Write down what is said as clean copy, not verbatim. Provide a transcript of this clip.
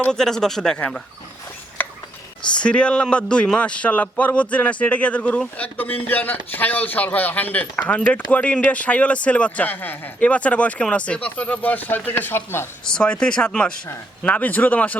পরবর্তী আছে দর্শক দেখাই আমরা। সিরিয়াল নাম্বার 2, মাশাআল্লাহ। পরবর্তী আছে, এটা কি এদের গরু? একদম ইন্ডিয়ান সাইওয়াল সার ভাই, 100। 100 কোয়ালিটি ইন্ডিয়া সাইওয়ালের ছেলে বাচ্চা। হ্যাঁ। এই বাচ্চাটা বয়স কেমন আছে? এই বাচ্চাটার বয়স 6 থেকে 7 মাস। 6 থেকে 7 মাস। হ্যাঁ। নাভি ঝুলো তো মাশাআল্লাহ।